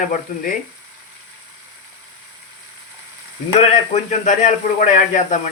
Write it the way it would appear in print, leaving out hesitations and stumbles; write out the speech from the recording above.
పడుతుంది. ఇందులోనే కొంచెం ధనియాల పొడి కూడా యాడ్ చేద్దామండి.